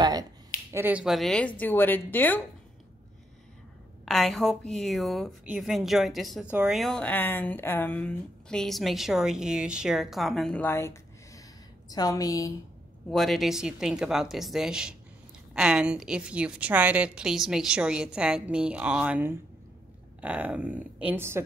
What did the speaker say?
But it is what it is. Do what it do. I hope you've enjoyed this tutorial, and please make sure you share, comment, like, tell me what it is you think about this dish. And if you've tried it, please make sure you tag me on Instagram.